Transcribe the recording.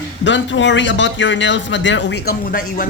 Don't worry about your nails, Mader. Uwi ka muna, iwan.